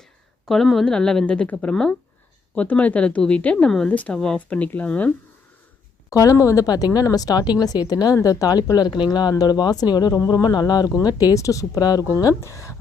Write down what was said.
குழம்பு வந்து நல்லா வெந்ததுக்கப்புறமா கொத்தமல்லி தழை தூவிட்டு நம்ம வந்து ஸ்டவ் ஆஃப் பண்ணிக்கலாங்க. குழம்பு வந்து பார்த்திங்கன்னா நம்ம ஸ்டார்டிங்கில் சேர்த்துனா அந்த தாளிப்பெல்லாம் இருக்கு இல்லைங்களா, அதோட வாசனையோட ரொம்ப ரொம்ப நல்லா இருக்குங்க. டேஸ்ட்டும் சூப்பராக இருக்குங்க.